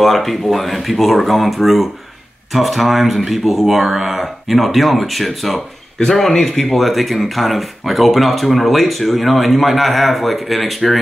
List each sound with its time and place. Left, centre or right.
0.0 s speech: centre